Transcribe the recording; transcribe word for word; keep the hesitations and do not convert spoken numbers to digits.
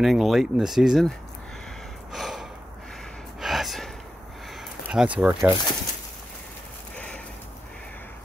Late in the season. That's, that's a workout.